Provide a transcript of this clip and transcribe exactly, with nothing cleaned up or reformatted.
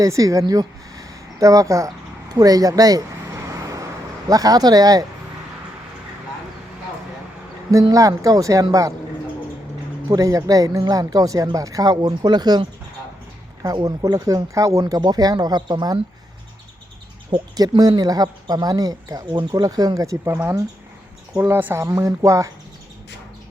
ได้ซื้อกันอยู่ แต่ว่าก็ผู้ใดอยากได้ ราคาเท่าใดไอ้ ล้านเก้าแสน หนึ่งล้านเก้าแสนบาท ผู้ใดอยากได้หนึ่งล้านเก้าแสนบาท ค่าโอนคนละครึ่ง ครับ ค่าโอนคนละครึ่งค่าโอนกับบ่แพงดอกครับ ประมาณหกเจ็ดหมื่นนี่แหละครับ ประมาณนี้ก็โอนคนละครึ่งก็สิประมาณคนละสามหมื่นกว่า